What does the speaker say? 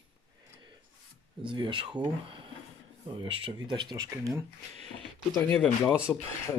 Z wierzchu. O, jeszcze widać troszkę, nie? Tutaj nie wiem, dla osób.